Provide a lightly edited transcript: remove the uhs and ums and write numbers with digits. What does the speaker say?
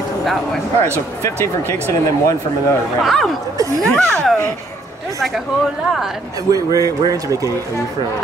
That one. All right, so 15 from Kingston and then one from another. Right? No! There's like a whole lot. Where in Jamaica are you from?